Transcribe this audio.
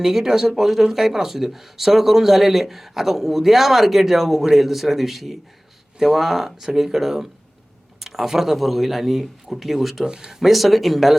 Negative असेल, positive असेल, काही पण असू दे, सगळं करून झालेले. आता उद्या मार्केट जेव्हा उघडेल दुसऱ्या दिवशी, तेव्हा सगळीकडं अफरातफर होईल आणि कुठली गोष्ट म्हणजे सगळं इम्बॅलन्स.